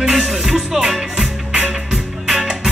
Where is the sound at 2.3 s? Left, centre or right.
Centre.